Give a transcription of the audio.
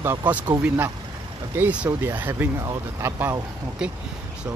But of course, COVID now. Okay, so they are having all the tapao. Okay, so